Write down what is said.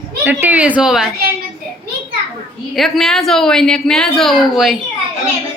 TV જોવા. એકને આ જોવું હોય ને એકને આ જોવું હોય.